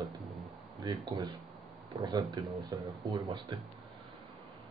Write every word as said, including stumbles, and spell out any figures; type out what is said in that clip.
Että mun liikkumisprosentti nousee huimasti.